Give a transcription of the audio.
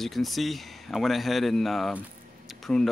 As you can see, I went ahead and pruned